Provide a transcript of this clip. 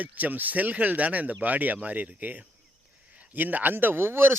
லட்சம் செல்கள் தானே இந்த பாடியாக மாறி இருக்குது. அந்த ஒவ்வொரு